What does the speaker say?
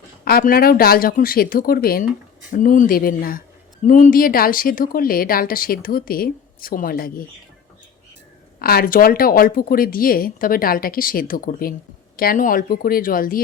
আপনারাও ডাল যখন সেদ্ধ করবেন নুন দেবেন না। নুন দিয়ে ডাল সেদ্ধ করলে ডালটা সেদ্ধ হতে সময় লাগে। আর জলটা অল্প করে দিয়ে তবে ডালটাকে সেদ্ধ করবেন। কেন অল্প করে জল দিয়ে?